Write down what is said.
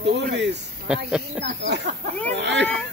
Tulis. Ay.